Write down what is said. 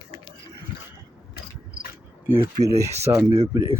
Büyük bir ihsan, büyük bir